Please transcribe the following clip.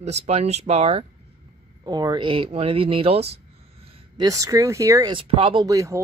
The sponge bar or one of these needles. This screw here is probably holding.